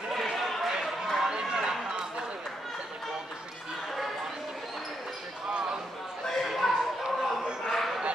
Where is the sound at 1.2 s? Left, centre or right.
Centre.